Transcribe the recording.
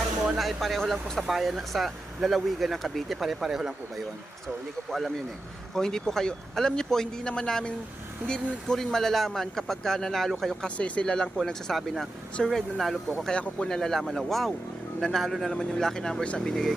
Carmona ay pareho lang po sa bayan, sa lalawigan ng Cavite, pare-pareho lang po ba yon? So, hindi ko po alam yun eh. Kung hindi po kayo, alam niyo po, hindi naman namin, hindi rin ko rin malalaman kapag ka nanalo kayo kasi sila lang po nagsasabi na, "Sir Red, nanalo po ako." Kaya ko po nalalaman na, wow, nanalo na naman yung lucky numbers na binigay.